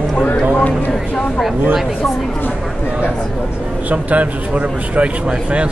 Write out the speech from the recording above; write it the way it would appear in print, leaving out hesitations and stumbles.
Bone, wood. Sometimes it's whatever strikes my fancy.